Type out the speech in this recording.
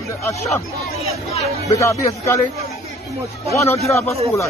A sham. Because basically, 100 off a school.